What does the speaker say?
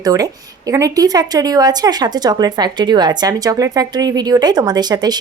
ভেতরে। এখানে টি ফ্যাক্টরিও আছে আর সাথে চকলেট ফ্যাক্টরিও আছে। আমি চকলেট ফ্যাক্টরির ভিডিওটাই তোমাদের সাথে।